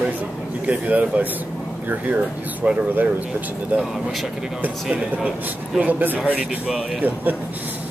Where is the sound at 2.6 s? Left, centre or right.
Right.